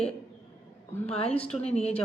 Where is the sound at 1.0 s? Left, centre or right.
Left.